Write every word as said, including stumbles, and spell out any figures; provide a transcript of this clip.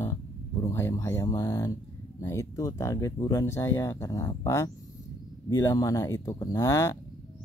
burung hayam-hayaman. Nah, itu target buruan saya. Karena apa? Bila mana itu kena,